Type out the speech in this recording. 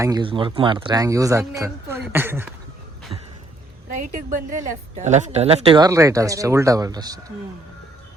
ಹೆಂಗೆ use work ಮಾಡ್ತಾರೆ, ಹೆಂಗೆ ಯೂಸ್ ಆಗ್ತದೆ. ರೈಟಿಗೆ ಬಂದ್ರೆ ಲೆಫ್ಟ್. ಲೆಫ್ಟ್, ಲೆಫ್ಟಿಗೆ ಆರ್ ರೈಟ್ ಅಷ್ಟೇ, ಉಲ್ಟಾ ಬಲ್ಟ ಅಷ್ಟೇ.